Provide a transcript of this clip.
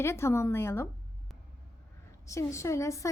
Tamamlayalım. Şimdi şöyle.